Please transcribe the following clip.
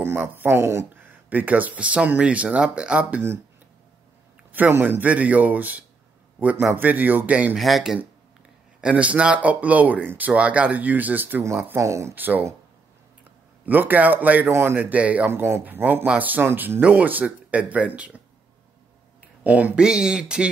My phone, because for some reason I've been filming videos with my video game Hackint, and it's not uploading, so I got to use this through my phone. So look out later on today. I'm going to promote my son's newest adventure on BET